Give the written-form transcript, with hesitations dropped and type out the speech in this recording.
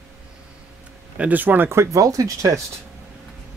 And just run a quick voltage test.